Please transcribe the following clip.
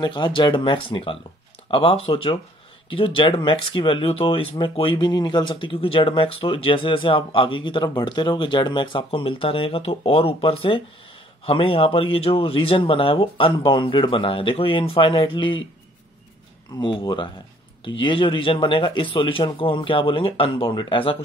ने कहा Z max निकालो। अब आप सोचो कि जो जेड मैक्स की वैल्यू तो इसमें कोई भी नहीं निकल सकती, क्योंकि जेड मैक्स तो जैसे जैसे आप आगे की तरफ बढ़ते रहोगे जेड मैक्स आपको मिलता रहेगा। तो और ऊपर से हमें यहाँ पर ये जो रीजन बना है वो अनबाउंडेड बना है। देखो ये इनफाइनाइटली मूव हो रहा है, तो ये जो रीजन बनेगा इस सॉल्यूशन को हम क्या बोलेंगे, अनबाउंडेड। ऐसा कुछ।